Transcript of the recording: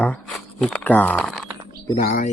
Buka. Pidai.